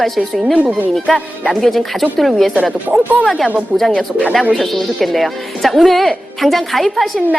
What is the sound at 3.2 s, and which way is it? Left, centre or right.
Speech, centre.